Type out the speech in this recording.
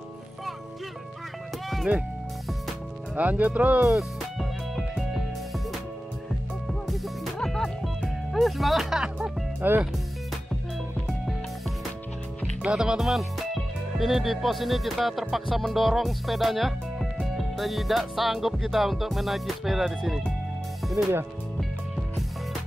Nih, lanjut terus. Ayo semangat. Ayo. Nah teman-teman, ini di pos ini kita terpaksa mendorong sepedanya. Tidak sanggup kita untuk menaiki sepeda di sini. Ini dia.